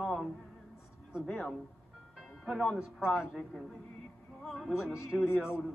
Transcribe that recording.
Song for them and put it on this project, and we went in the studio.